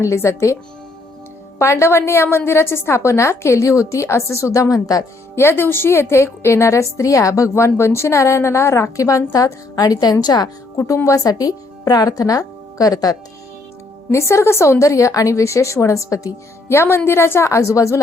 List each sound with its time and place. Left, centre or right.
0.0 s a woman's voice: left
1.5 s a woman's voice: left
5.3 s a woman's voice: left
10.8 s speech: left
14.1 s a woman's voice: left
16.6 s a woman's voice: left